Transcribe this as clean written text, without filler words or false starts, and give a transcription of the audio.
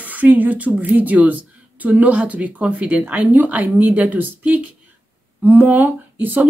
Free YouTube videos to know how to be confident. I knew I needed to speak more. It's something.